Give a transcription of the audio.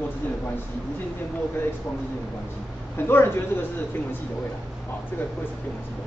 之间的关系，无线电波跟 X 光之间的关系。很多人觉得这个是天文系的未来，啊，这个会是天文系的。